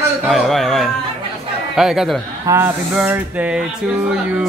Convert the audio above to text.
Vaya, vaya, vaya. Vaya, cátela. Happy birthday to you.